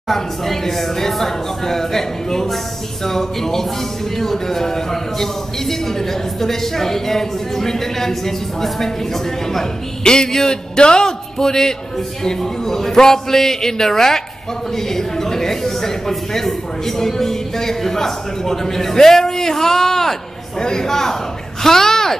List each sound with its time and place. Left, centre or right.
0.1 s a man's voice: centre
10.0 s a man's voice: left
21.6 s a sound: centre